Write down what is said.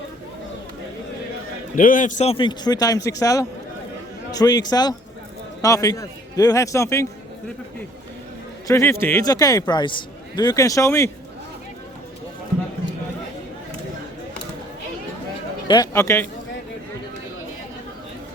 Do you have something 3 times XL? 3XL? Nothing. Do you have something? 350. 350. It's okay price. Do you can show me? Yeah, okay.